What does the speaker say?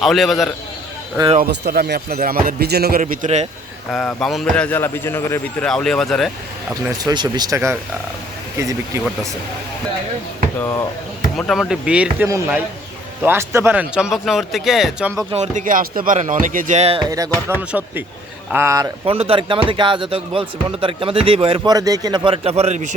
আউলিয়া বাজার অবস্থাটা আমি আপনাদের, আমাদের বিজয়নগরের ভিতরে, ব্রাহ্মণবাড়িয়া জেলা বিজয়নগরের ভিতরে আউলিয়া বাজারে আপনার 620 টাকা কেজি বিক্রি করতেছে। তো মোটামুটি ভিড় তেমন নাই, তো আসতে পারেন চম্পকনগর থেকে আসতে পারেন অনেকে, যে এটা ঘটনা সত্যি। আর 15 তারিখ আমাদের কাজ বলছি, 15 তারিখ আমাদের দিব, এরপরে দেখি না পরেরটা পরের বিষয়।